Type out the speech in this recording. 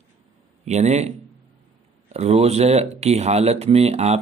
यानी रोज़े की हालत में आप।